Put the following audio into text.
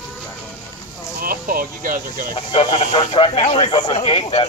Oh, you guys are gonna go through the dirt track. Make sure you go through the gate. That